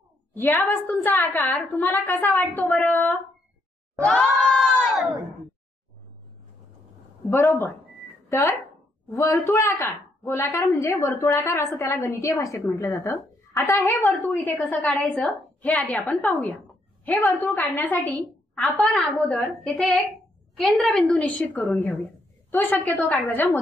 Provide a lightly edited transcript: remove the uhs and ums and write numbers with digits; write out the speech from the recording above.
या वस्तूंचा आकार तुम्हाला कसा वाटतो बरं? बरोबर, तर वर्तुळाकार, गोलाकार म्हणजे वर्तुळाकार असं त्याला गणितीय भाषेत म्हटलं जातं. आता हे वर्तुळ इथे कसं काढायचं हे आधी आपण पाहूया. हे वर्तुळ काढण्यासाठी आपण अगोदर इथे एक केंद्रबिंदू निश्चित करून घेऊया. तो शक्यतो कागदाच्या.